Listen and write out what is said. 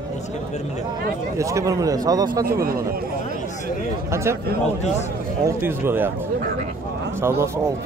Echki 1 million. Echki 1 million. Savdosi qancha bo'ldi mana? Qancha? 600. 600 bo'lyapti. Savdosi.